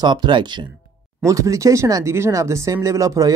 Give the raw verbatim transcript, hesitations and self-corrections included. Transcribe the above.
Subtraction. Multiplication and division have the same level of priority.